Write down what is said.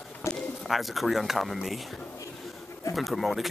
Isaac Carree, Uncommon Me. We've been promoting.